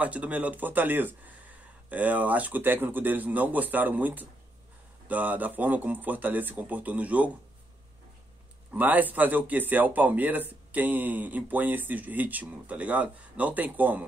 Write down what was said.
Partida melhor do Fortaleza. Eu acho que o técnico deles não gostaram muito da forma como o Fortaleza se comportou no jogo. Mas fazer o que? Se é o Palmeiras quem impõe esse ritmo, tá ligado? Não tem como.